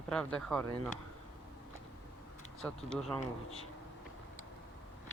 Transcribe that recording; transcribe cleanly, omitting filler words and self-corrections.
Naprawdę chory, no. Co tu dużo mówić.